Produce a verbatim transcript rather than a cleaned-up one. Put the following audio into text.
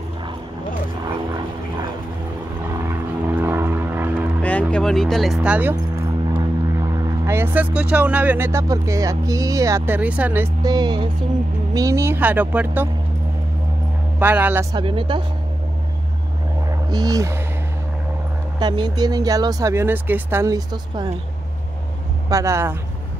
Vean qué bonito el estadio. Allá se escucha una avioneta porque aquí aterrizan. Este es un mini aeropuerto para las avionetas. Y también tienen ya los aviones que están listos para, para.